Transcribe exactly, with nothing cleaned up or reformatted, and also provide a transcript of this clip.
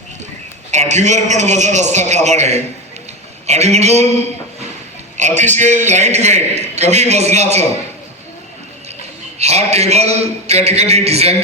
पाठीवर पण वजन असता कामा नये आणि म्हणून अतिशय लाईट वेट, कमी वजनाचं हा टेबल त्या ठिकाणी डिझाईन.